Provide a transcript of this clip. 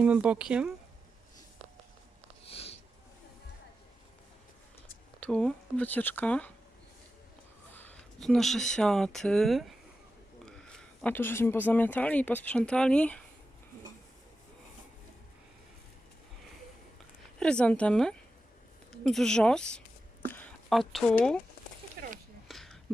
Bokiem. Tu wycieczka. Tu nasze siaty. A tu żeśmy pozamiatali i posprzątali. Chryzantemy. Wrzos. A tu